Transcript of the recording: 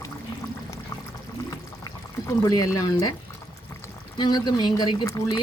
ഉപ്പും പുളിയെല്ലാം ഉണ്ട്. ഞങ്ങൾക്ക് മീൻകറിക്ക് പുളി.